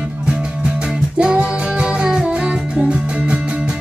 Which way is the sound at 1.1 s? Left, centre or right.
Right.